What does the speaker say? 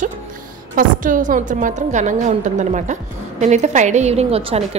First సంవత్సరం మాత్రం ఘనంగా ఉంటుందన్నమాట. నేనైతే ఫ్రైడే ఈవినింగ్ వచ్చాను.